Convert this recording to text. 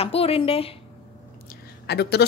Campurin deh. Aduk terus.